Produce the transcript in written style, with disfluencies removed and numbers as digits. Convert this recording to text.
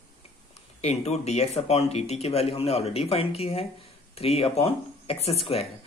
Into dx upon dt की value हमने already find की है 3 upon x square.